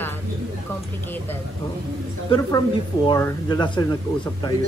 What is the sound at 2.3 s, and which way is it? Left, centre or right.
Speech, centre.